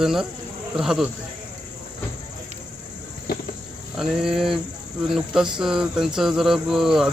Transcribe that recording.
जण राहत होते आणि नुकताच त्यांचं जरा.